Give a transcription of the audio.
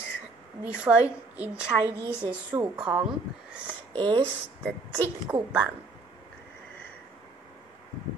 Referring in Chinese is Sun Wukong, is the 金箍棒。